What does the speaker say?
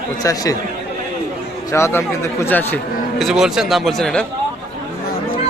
85 চা দাম কিন্তু 85। কিছু বলছেন, দাম বলছেন এটা?